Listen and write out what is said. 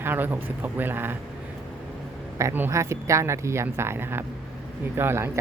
2566 เวลา 8โมง59 นาทียามสายนะครับ นี่ก็หลังจาก